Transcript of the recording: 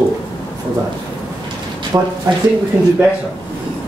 For that. But I think we can do better.